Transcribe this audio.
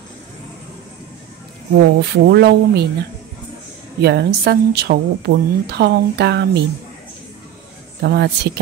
和府撈麵啊，養生草本湯加麵。咁啊，設計。